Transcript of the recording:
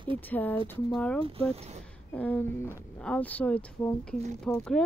it tomorrow, but also it's work in progress.